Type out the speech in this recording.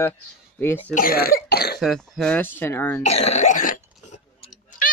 We have first and only.